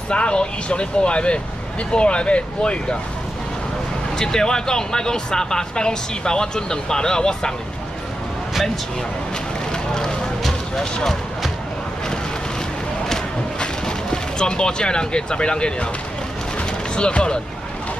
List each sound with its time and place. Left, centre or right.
0.1 s speech: left
4.2 s speech: centre
9.7 s a sound: centre
10.8 s speech: centre
13.6 s speech: centre
16.5 s a sound: left